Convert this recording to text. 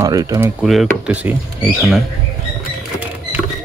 আর এটা আমি কুরিয়ার করতেছি এইখানে।